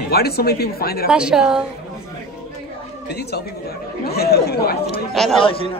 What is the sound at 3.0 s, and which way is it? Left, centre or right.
Speech, left.